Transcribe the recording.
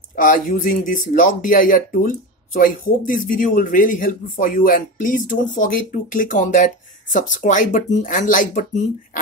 using this LogDir tool. So I hope this video will really helpful for you, and please don't forget to click on that subscribe button and like button.